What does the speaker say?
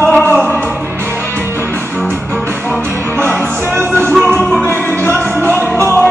Says there's room for maybe just one more.